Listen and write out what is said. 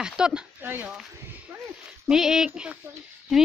ต้น มีอีก